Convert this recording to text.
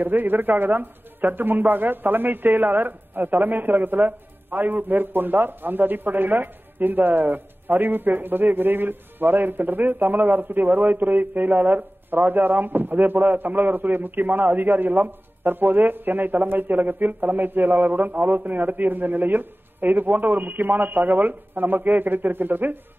இதற்காக தான் சற்று முன்பாக தலைமைச் செயலாளர் தலைமைச் செயலகத்தில் ஆய்வு மேற்கொண்டார். அந்த அடிப்படையில இந்த அறிவிப்பு என்பது விரைவில் வர இருக்கின்றது. தமிழக அரசுடைய வருவாய்த்துறை செயலாளர் ராஜாராம், அதே போல தமிழக அரசுடைய முக்கியமான அதிகாரிகள் எல்லாம் தற்போது சென்னை தலைமைச் செயலகத்தில் தலைமைச் செயலாளருடன் ஆலோசனை நடத்தியிருந்த நிலையில் இது போன்ற ஒரு முக்கியமான தகவல் நமக்கு கிடைத்திருக்கின்றது.